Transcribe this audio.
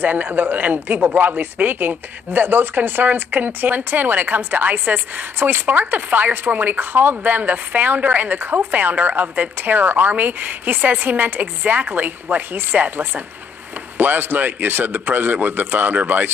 And people broadly speaking, those concerns continue. Clinton when it comes to ISIS. So he sparked a firestorm when he called them the founder and the co-founder of the terror army. He says he meant exactly what he said. Listen. Last night, you said the president was the founder of ISIS.